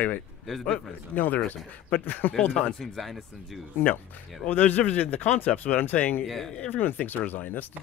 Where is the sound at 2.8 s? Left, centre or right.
Centre.